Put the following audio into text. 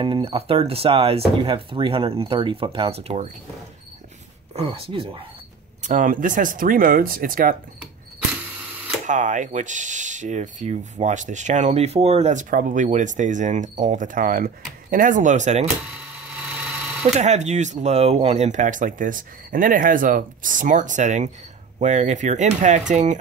And a third the size, you have 330 foot-pounds of torque. Oh, excuse me. This has three modes. It's got high, which if you've watched this channel before, that's probably what it stays in all the time. And it has a low setting, which I have used low on impacts like this. And then it has a smart setting where if you're impacting,